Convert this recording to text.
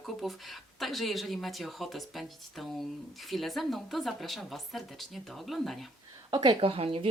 Zakupów. Także jeżeli macie ochotę spędzić tą chwilę ze mną, to zapraszam Was serdecznie do oglądania. Ok, kochani,